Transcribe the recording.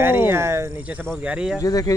गहरी है, नीचे से बहुत गहरी है। ये देखें।